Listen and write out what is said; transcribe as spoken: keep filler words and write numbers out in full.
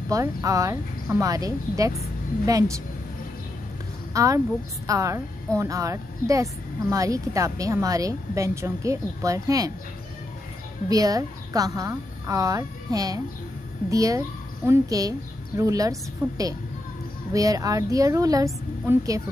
Per hour हमारे desk bench. Our books are on our desk. हमारी किताबें हमारे बेंचों के ऊपर हैं। वेयर कहाँ, आर हैं, दियर उनके, rulers फुट्टे। Where are their rulers? उनके।